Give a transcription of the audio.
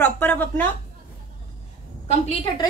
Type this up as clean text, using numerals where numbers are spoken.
Proper आप अपना complete address.